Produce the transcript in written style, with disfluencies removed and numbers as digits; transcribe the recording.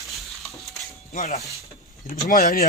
Nggak lah. Hidup semua ya ini ya.